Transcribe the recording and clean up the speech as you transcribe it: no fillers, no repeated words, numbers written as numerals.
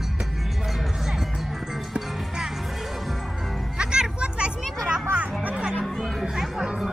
Макар, вот возьми барабан.